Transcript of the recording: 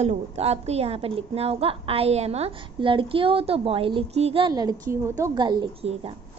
हो, तो आपको यहाँ पर लिखना होगा I am a, लड़के हो तो बॉय लिखिएगा, लड़की हो तो गर्ल लिखिएगा।